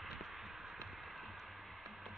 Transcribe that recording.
(no speech)